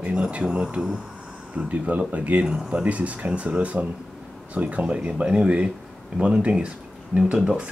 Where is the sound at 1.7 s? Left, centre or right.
Right.